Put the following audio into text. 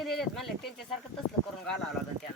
गेलेले आहेत म्हणले त्यांच्यासारखं तसलं करून घालावं लागेल त्याला.